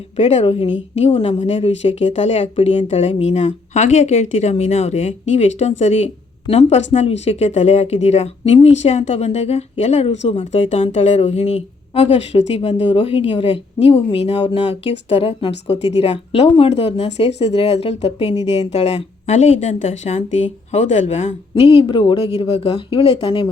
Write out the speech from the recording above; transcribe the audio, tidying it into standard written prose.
ಬೇಡ ರೋಹಿಣಿ, ನೀವು ನಮ್ಮ ಮನೆ ವಿಷಯಕ್ಕೆ ತಲೆ ಹಾಕ್ಬಿಡಿ ಅಂತಾಳೆ ಮೀನಾ. ಹಾಗೆ ಕೇಳ್ತೀರಾ ಮೀನಾ ಅವರೇ, ನೀವು ಎಷ್ಟೊಂದು ಸರಿ ನಮ್ಮ ಪರ್ಸ್ನಲ್ ವಿಷಯಕ್ಕೆ ತಲೆ ಹಾಕಿದ್ದೀರಾ, ನಿಮ್ಮ ವಿಷಯ ಅಂತ ಬಂದಾಗ ಎಲ್ಲ ರೂಲ್ಸು ಮರ್ತೋಯ್ತಾ ಅಂತಾಳೆ ರೋಹಿಣಿ. ಆಗ ಶ್ರುತಿ ಬಂದು, ರೋಹಿಣಿಯವರೇ, ನೀವು ಮೀನಾ ಅವ್ರನ್ನ ಅಕ್ಯೂಸ್ ಥರ ನಡ್ಸ್ಕೋತಿದ್ದೀರಾ, ಲವ್ ಮಾಡ್ದವ್ರನ್ನ ಸೇರ್ಸಿದ್ರೆ ಅದ್ರಲ್ಲಿ ತಪ್ಪೇನಿದೆ ಅಂತಾಳೆ. ಅಲ್ಲೇ ಇದ್ದಂಥ ಶಾಂತಿ, ಹೌದಲ್ವಾ, ನೀವಿಬ್ರು ಓಡೋಗಿರುವಾಗ ಇವಳೇ ತಾನೇ.